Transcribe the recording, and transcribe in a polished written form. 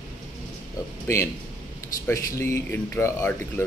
Pain, especially intra-articular.